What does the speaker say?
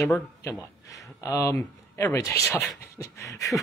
Come on. Everybody takes off.